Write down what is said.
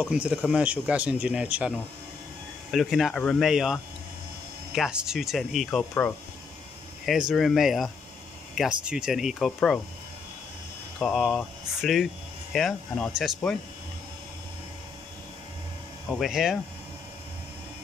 Welcome to the Commercial Gas Engineer channel. We're looking at a Remeha Gas 210 Eco Pro. Here's the Remeha Gas 210 Eco Pro. Got our flue here and our test point. Over here,